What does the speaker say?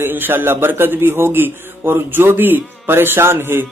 इंशाअल्लाह बरकत भी होगी। और जो भी परेशान है।